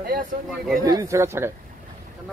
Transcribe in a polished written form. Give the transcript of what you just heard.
Waa geedihii jaga jagay.